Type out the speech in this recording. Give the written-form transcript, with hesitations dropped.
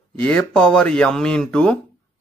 A power m into.